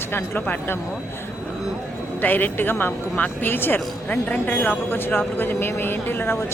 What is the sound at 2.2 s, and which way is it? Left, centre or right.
Speech, left.